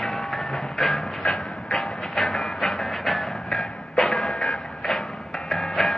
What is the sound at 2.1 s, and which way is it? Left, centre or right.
Music, centre.